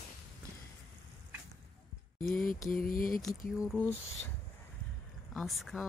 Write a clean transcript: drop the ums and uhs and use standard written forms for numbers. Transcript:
Geriye gidiyoruz. Az kaldı.